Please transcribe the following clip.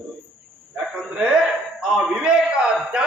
ಯಾಕಂದ್ರೆ ಆ ವಿವೇಕ ಜ್ಞಾನ.